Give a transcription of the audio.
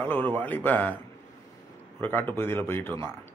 ஒரு வாலிபன் ஒரு காட்டுப்பகுதியில் போயிட்டு இருந்தான்.